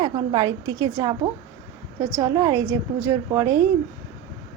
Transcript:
এখন বাড়ির দিকে যাব। তো চলো, আর এই যে পুজোর পরেই।